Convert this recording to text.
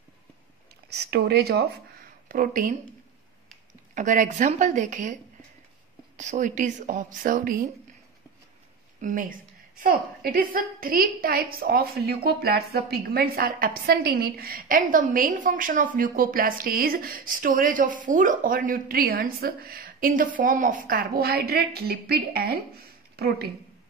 Storage of protein. अगर example देखें, so it is observed in maize. So it is the three types of leucoplasts. The pigments are absent in it, and the main function of leucoplast is storage of food or nutrients in the form of carbohydrate, lipid and protein.